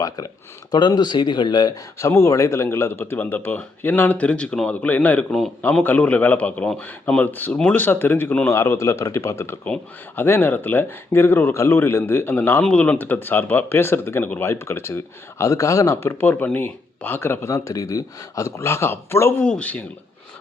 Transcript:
பார்க்குறேன். தொடர்ந்து செய்திகளில், சமூக வலைதளங்களில் அதை பற்றி வந்தப்போ என்னான்னு தெரிஞ்சுக்கணும், அதுக்குள்ளே என்ன இருக்கணும், நாமும் கல்லூரியில் வேலை பார்க்குறோம், நம்ம முழுசாக தெரிஞ்சுக்கணும்னு ஆர்வத்தில் புரட்டி பார்த்துட்ருக்கோம். அதே நேரத்தில் இங்கே இருக்கிற ஒரு கல்லூரியிலேருந்து அந்த நான் முதல்வன் திட்டத்து சார்பாக பேசுகிறதுக்கு எனக்கு ஒரு வாய்ப்பு கிடச்சிது. அதுக்காக நான் ப்ரிப்பேர் பண்ணி பார்க்குறப்ப தான் தெரியுது, அதுக்குள்ளாக அவ்வளவு விஷயங்கள்.